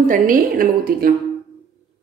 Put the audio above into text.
தண்ணி நம்ம ஊற்றிக்கலாம்.